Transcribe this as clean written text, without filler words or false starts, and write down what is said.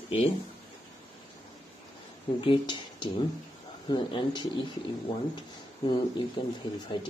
A great team, and if you want, you can verify.